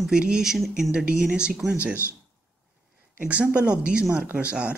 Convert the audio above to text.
Variation in the DNA sequences. Example of these markers are